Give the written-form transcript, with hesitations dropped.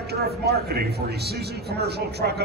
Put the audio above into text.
Director of Marketing for Isuzu Commercial Truck.